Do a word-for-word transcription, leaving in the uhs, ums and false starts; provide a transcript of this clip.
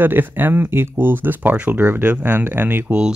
If m equals this partial derivative and n equals